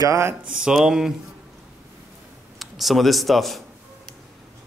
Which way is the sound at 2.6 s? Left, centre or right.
Centre.